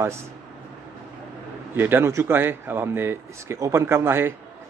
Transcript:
बस ये डन हो चुका है। अब हमने इसके ओपन करना है।